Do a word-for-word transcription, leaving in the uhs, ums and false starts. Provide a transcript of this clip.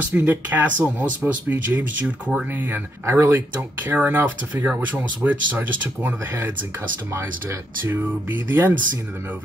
To be Nick Castle and one was supposed to be James Jude Courtney, and I really don't care enough to figure out which one was which, so I just took one of the heads and customized it to be the end scene of the movie.